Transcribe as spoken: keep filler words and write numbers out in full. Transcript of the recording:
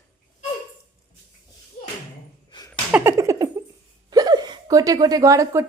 కొట్టే కొట్టే గోడకు కొట్టే.